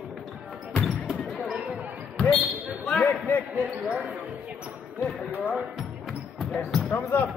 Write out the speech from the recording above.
Nick, Nick, Nick, Nick, you all right? Nick, are you all right? Yes. Thumbs up.